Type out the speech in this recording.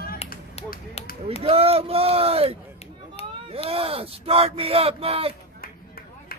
Here we go, Mike! Yeah, start me up, Mike!